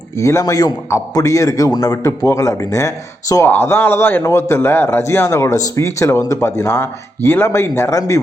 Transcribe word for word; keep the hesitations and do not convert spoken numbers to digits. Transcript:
இளமையும் அப்படியே இருக்குது, உன்னை விட்டு போகலை அப்படின்னு. ஸோ அதனால தான் என்னவோ தெரியல, ரஜினிகாந்த் அவரோட ஸ்பீச்சில் வந்து பார்த்தீங்கன்னா இளமை நிரம்பி.